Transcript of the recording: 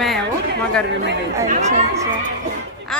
है वो, वहाँ गरबे में गई थी। अच्छा।